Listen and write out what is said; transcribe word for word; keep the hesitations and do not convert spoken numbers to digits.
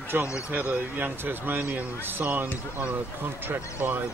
John, we've had a young Tasmanian signed on a contract by